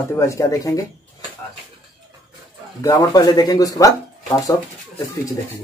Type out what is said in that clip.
हुए आज क्या देखेंगे? ग्रामर पहले देखेंगे, उसके बाद parts of speech देखेंगे।